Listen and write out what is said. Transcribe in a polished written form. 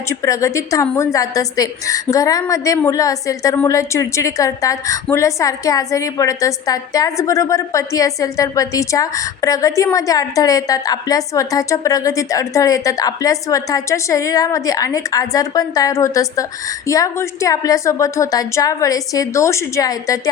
प्रगती थांबून जात असते. घरामध्ये मुलं असेल तर मुलं चिडचिड करतात, मुलं सारखे आजारी पडत असतात. त्याचबरोबर पती असेल तर पतीच्या प्रगतीमध्ये अडथळे येतात, आपल्या स्वतःच्या प्रगतीत अडथळे येतात, आपल्या स्वतःच्या शरीरामध्ये अनेक आजारपण तयार होत असतं. या गोष्टी आपल्यासोबत होतात ज्या वेळेस हे दोष जे आहेत तर ते.